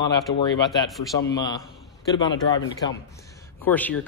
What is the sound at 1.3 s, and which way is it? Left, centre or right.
Speech, centre.